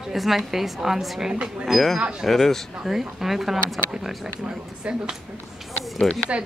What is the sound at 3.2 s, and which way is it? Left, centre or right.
Speech, centre.